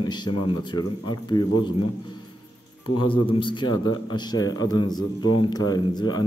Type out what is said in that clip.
İşlemi anlatıyorum. Ak büyü bozumu. Bu hazırladığımız kağıda aşağıya adınızı, doğum tarihinizi ve